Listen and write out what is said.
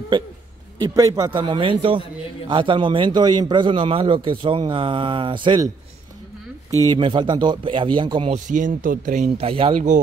Y PayPal hasta el momento. Hasta el momento he impreso nomás lo que son a Zelle. Y me faltan todos. Habían como 130 y algo.